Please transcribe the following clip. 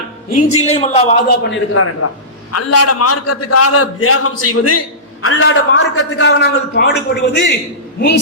இஞ்சிலையும் அல்லாஹ் வாதா பண்ணியிருக்கிறான் என்றான். அல்லாஹ்ட மார்க்கத்துக்காக தியாகம் செய்வது, அல்லாஹ்ட மார்க்கத்துக்காக நாங்கள் பாடுபடுவது முன்.